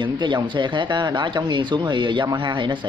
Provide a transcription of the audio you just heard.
Những cái dòng xe khác á, đá chống nghiêng xuống thì Yamaha thì nó sẽ.